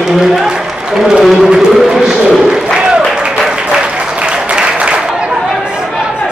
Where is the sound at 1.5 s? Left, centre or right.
Centre.